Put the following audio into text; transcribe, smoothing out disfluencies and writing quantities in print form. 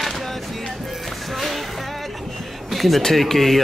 I'm going to take a